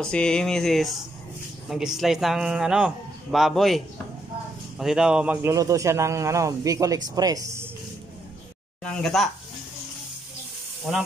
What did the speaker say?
Si Mrs. nag-slice ng ano, baboy. Kasi daw magluluto siya ng ano, Bicol Express. Ng gata. Unang